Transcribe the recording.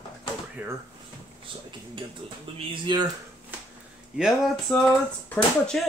Back over here so I can get them easier. Yeah, that's pretty much it.